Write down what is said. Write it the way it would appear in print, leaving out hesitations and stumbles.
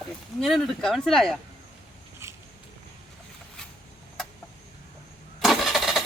ഇങ്ങനെ എടുക്കാം, മനസ്സിലായോ?